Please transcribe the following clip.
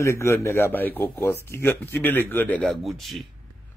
Mele gran nèg a Michael Kors, ki mele gran nèg a Gucci.